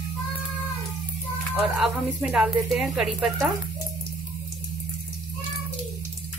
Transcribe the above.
और अब हम इसमें डाल देते हैं कड़ी पत्ता।